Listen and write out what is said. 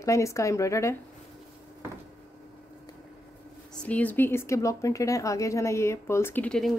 Line इसका embroidered है, sleeves भी इसके ब्लॉक प्रिंटेड हैं। आगे जो है ना ये पर्ल्स की डिटेलिंग।